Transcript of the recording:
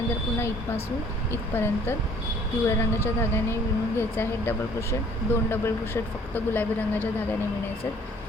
नंतर पुन्हा इथपासून इथपर्यंत पिवळ्या रंगाच्या धाग्याने विणून घ्यायचं आहे double crochet. 2 double crochet फक्त गुलाबी रंगाच्या धाग्याने विणायचे.